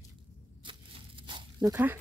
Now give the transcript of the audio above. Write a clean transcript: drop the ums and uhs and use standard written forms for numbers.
นะคะ